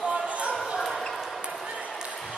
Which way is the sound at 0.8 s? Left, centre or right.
Centre.